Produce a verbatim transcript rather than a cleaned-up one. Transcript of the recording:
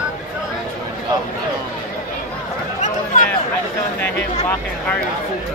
I just told him that I just told him that him, Waka, and Kari was cool.